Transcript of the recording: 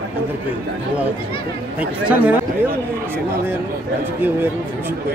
అందరికీ ధన్యవాదాలు. Thank you sir. Cinema వేరు, రాజకీయం వేరు, ఫ్రెండ్షిప్.